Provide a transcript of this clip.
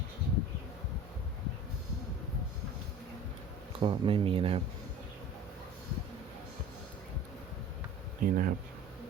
ก็ไม่มีนะครับ นี่นะครับ